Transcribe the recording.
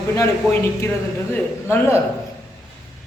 பின்னாடி போய் நிற்கிறதுன்றது நல்லா இருக்கும்.